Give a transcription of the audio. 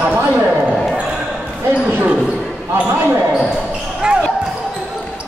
Amayo. And to shoot. Amayo.